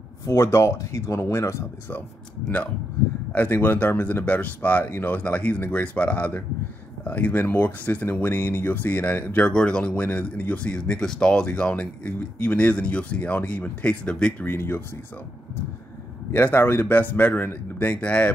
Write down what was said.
Forethought he's going to win or something. So, no. I just think William Thurman's in a better spot. You know, it's not like he's in a great spot either. He's been more consistent in winning in the UFC, and Jared Gordon's only winning in the UFC is Nicholas Stolze. I don't think he even is in the UFC. I don't think he even tasted a victory in the UFC. So, yeah, that's not really the best measuring thing to have.